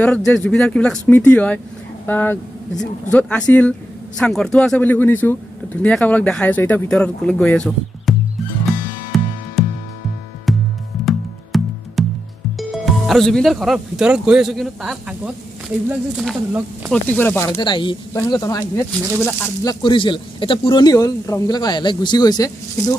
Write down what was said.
ভিতৰত যে জুবিনদাৰ কিবিলাক স্মৃতি হয় বা য'ত আছিল চাংঘৰটো আছে বুলি শুনিছোঁ, ধুনীয়াকৈ আপোনাক দেখাই আছোঁ। এতিয়া ভিতৰত গৈ আছোঁ। আৰু জুবিনদাৰ ঘৰৰ ভিতৰত গৈ আছোঁ, কিন্তু তাৰ আগত এইবিলাক যে তেনেকুৱা ধৰি লওক প্ৰত্যেকবাৰে বাৰটাত আহি বা সেনেকুৱা ধৰণৰ আহি কিনে ধুনীয়াকৈ এইবিলাক আৰ্টবিলাক কৰিছিল। এতিয়া পুৰণি হ'ল, ৰংবিলাক লাহে লাহে গুচি গৈছে, কিন্তু।